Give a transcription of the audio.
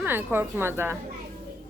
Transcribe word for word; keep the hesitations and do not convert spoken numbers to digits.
Mi? Korkmadı.